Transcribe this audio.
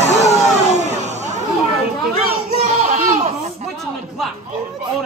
Switching the Glock.